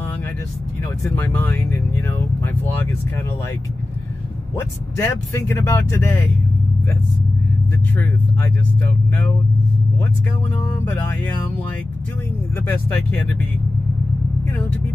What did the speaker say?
I just, you know, it's in my mind, and, you know, my vlog is kind of like, what's Deb thinking about today? That's the truth. I just don't know what's going on, but I am like doing the best I can to be, you know, to be